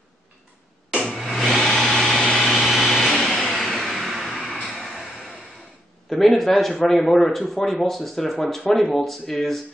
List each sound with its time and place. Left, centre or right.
0.9 s blender: centre
2.4 s vehicle: centre
4.6 s a sound: centre
6.0 s speech: centre